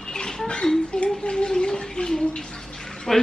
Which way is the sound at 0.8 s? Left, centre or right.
Left.